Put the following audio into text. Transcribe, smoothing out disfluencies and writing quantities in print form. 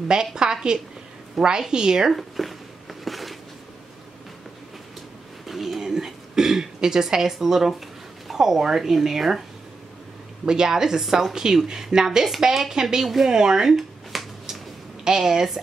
Back pocket right here. And it just has the little card in there. But y'all, this is so cute. Now this bag can be worn as